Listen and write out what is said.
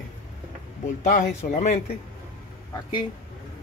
Voltaje solamente aquí.